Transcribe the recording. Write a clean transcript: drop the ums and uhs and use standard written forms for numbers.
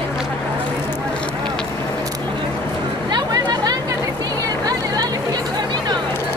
Ya, bueno, arráncate, sigue, dale, dale, sigue tu camino.